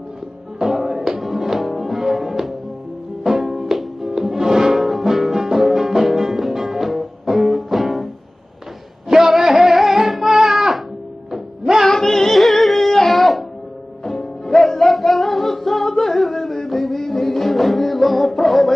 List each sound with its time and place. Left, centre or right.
0.7 s music: centre
4.7 s music: centre
9.1 s music: centre
11.9 s music: centre
12.4 s music: centre
14.0 s music: centre
14.9 s music: centre